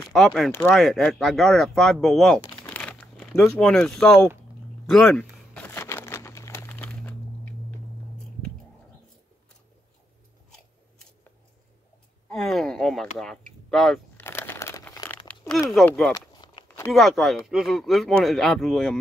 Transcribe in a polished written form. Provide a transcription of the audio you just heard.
Up and try it. I got it at Five Below. This one is so good. Oh my god. Guys, this is so good. You guys try this. This one is absolutely amazing.